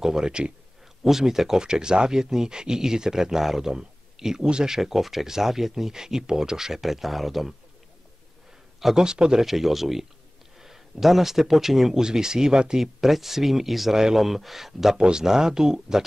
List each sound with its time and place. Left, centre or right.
0.0 s speech: centre
1.0 s speech: centre
4.7 s speech: centre
8.7 s a sound: centre
9.0 s speech: centre
9.4 s a man's voice: centre
12.8 s speech: centre
15.0 s speech: centre